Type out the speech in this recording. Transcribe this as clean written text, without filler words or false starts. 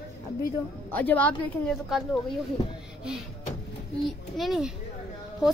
अभी तो, और जब आप देखेंगे तो कल हो गई होगी। नहीं।